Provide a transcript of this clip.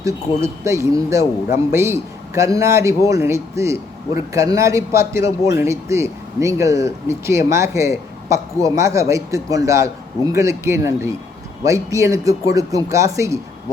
கொடுத்த இந்த உடம்பை கண்ணாடி போல் நினைத்து, ஒரு கண்ணாடி பாத்திரம் போல் நினைத்து நீங்கள் நிச்சயமாக பக்குவமாக வைத்து கொண்டால் உங்களுக்கே நன்றி. வைத்தியனுக்கு கொடுக்கும் காசை.